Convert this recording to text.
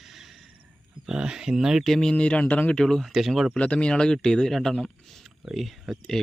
അപ്പോൾ ഇന്ന് കിട്ടിയ മീൻ ഈ രണ്ടെണ്ണം കിട്ടിയുള്ളൂ. അത്യാവശ്യം കുഴപ്പമില്ലാത്ത മീനുകളെ കിട്ടിയത് രണ്ടെണ്ണം.